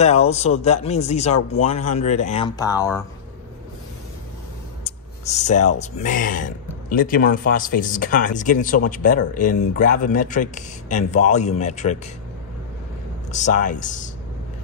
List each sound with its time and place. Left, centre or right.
0.0 s speech: centre
4.8 s a sound: centre
5.8 s speech: left
13.3 s speech: left